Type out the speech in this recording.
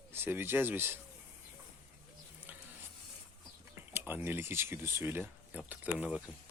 Seveceğiz biz. Annelik içgüdüsüyle yaptıklarına bakın.